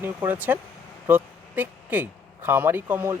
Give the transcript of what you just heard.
করেছেন, প্রত্যেককেই খামারি কমল।